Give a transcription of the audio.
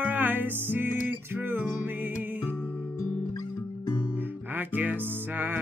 Eyes see through me. I guess I.